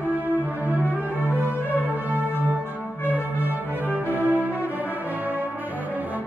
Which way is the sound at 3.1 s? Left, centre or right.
Right.